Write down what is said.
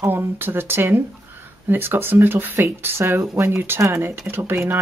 Onto the tin, and it's got some little feet, so when you turn it, it'll be